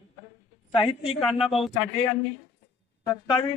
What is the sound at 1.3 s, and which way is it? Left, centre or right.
Speech, centre.